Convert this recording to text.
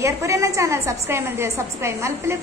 ಯಾರ್ ಪುರೇನ channel subscribe ಮಲ್ದೆ subscribe ಮಲ್ಪಲೆ.